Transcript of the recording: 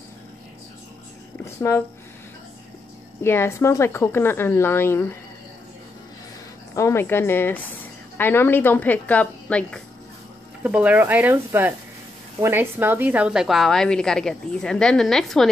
It smells, yeah, it smells like coconut and lime. Oh my goodness. I normally don't pick up like the Bolero items, but when I smelled these, I was like, wow, I really got to get these. And then the next one